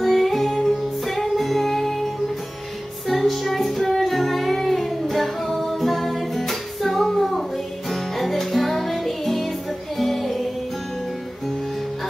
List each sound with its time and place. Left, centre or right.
0.0 s music: centre
3.1 s music: centre